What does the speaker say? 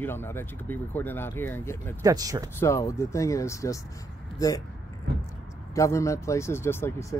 You don't know that. You could be recording out here and getting it. That's true. So the thing is just that government places, just like you said.